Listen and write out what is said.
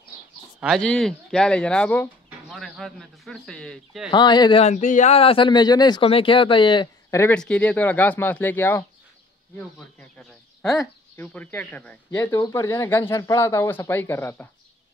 हाँ जी, क्या हाल है जनाब? हमारे हाथ में तो फिर से ये क्या है? हाँ ये ध्यान थी यार, असल में जो ना इसको मैं कह रहा था ये रेबिट्स के लिए थोड़ा घास मास लेके आओ। ये ऊपर क्या कर रहा है? हैं? ये ऊपर क्या कर रहा है? ये तो ऊपर जो है ना गन शन पड़ा था, वो सफाई कर रहा था।